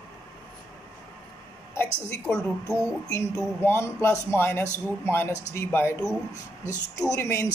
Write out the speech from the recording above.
X is equal to 2 into 1 plus minus root minus 3 by 2. This 2 remains.